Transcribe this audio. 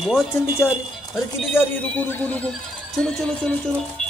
बहुत जल्दी जा रही है। अरे किधर जा रही है? रुको रुको रुको, चलो चलो चलो चलो।